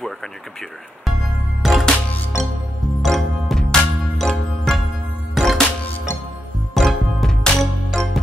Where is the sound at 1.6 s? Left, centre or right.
Centre.